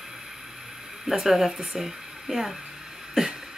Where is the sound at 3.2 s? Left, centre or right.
Right.